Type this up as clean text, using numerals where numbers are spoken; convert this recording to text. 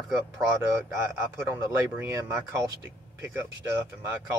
Up product. I put on the labor end my cost to pick up stuff and my cost.